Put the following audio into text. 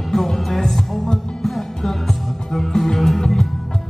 동네 소문났던 천덕꾸러기.